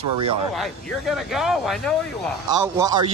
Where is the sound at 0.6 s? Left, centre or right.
Centre.